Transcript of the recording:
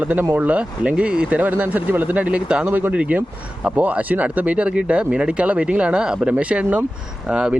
വെള്ളത്തിന്റെ മുകളിൽ, ഇല്ലെങ്കിൽ ഈ തിര വരുന്നതനുസരിച്ച് വെള്ളത്തിന്റെ അടിയിലേക്ക് താഴ്ന്നു പോയിക്കൊണ്ടിരിക്കും. അപ്പോൾ അശ്വിൻ അടുത്ത ബെയ്റ്റ് ഇറക്കിയിട്ട് മീനടിക്കാനുള്ള വെയിറ്റിങ്ങിലാണ്. അപ്പോൾ രമേശ് ചേട്ടനും.